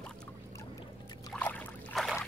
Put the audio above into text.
(no speech)